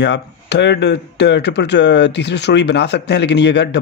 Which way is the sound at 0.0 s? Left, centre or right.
Left.